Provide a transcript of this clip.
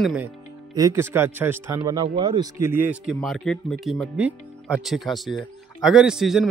में एक इसका अच्छा स्थान बना हुआ है और इसके लिए इसकी मार्केट में कीमत भी अच्छी खासी है। अगर इस सीज़न में।